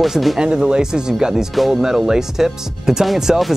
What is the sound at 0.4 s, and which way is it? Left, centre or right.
Speech, centre.